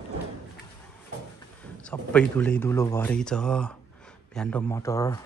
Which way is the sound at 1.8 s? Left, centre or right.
Centre.